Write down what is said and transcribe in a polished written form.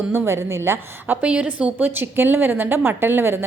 ഒന്നും വരുന്നില്ല. അപ്പോൾ ഈ ഒരു സൂപ്പ് ചിക്കനിലും വരുന്നുണ്ട്, മട്ടനിലും വരുന്നുണ്ട്.